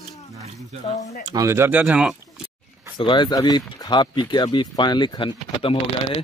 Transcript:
Ang jar jar jang. So guys, अभी खा P के अभी फाइनली खत्म हो गया है।